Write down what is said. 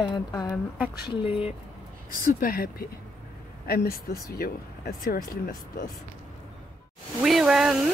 And I'm actually super happy. I missed this view. I seriously missed this. We went.